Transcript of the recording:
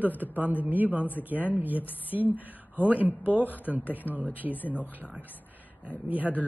Of the pandemic, once again, we have seen how important technology is in our lives. We had a